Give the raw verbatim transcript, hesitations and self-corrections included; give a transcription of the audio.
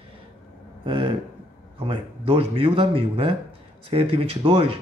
É, calma aí. dois mil dá mil, né? cento e vinte e dois.